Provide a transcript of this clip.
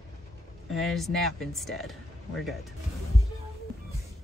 I just nap instead. We're good.